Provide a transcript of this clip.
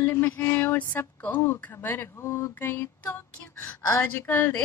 है और सबको खबर हो गई तो क्या, आजकल।